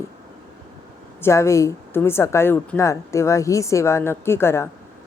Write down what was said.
ज्यावेळी तुम्ही सकाळी उठणार तेव्हा ही सेवा नक्की करा.